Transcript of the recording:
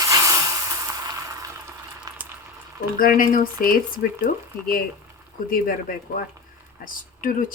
ಒಗ್ಗರಣೆನೂ ಸೇರಿಸ್ಬಿಟ್ಟು ಹೀಗೆ ಕುದಿ ಬರಬೇಕು, ಅಷ್ಟು ರುಚಿ.